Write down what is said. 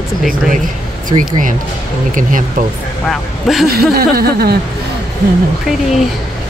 It's a big ring. Like 3 grand, and you can have both. Wow. Pretty.